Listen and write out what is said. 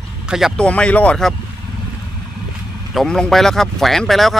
ขยับตัวไม่รอดครับ จมลงไปแล้วครับแขวนไปแล้วครับ